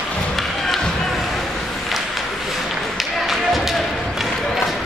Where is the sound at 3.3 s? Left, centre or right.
Centre.